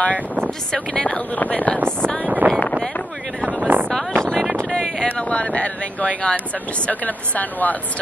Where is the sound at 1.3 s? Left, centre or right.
Left.